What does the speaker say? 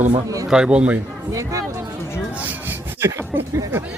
Kaybolmayın. Niye kayboldun?